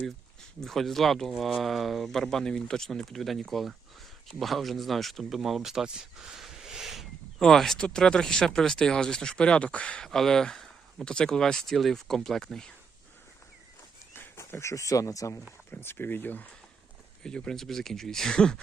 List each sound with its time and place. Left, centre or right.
0.6 s speech: centre
14.2 s speech: left
15.7 s speech: left
17.2 s speech: centre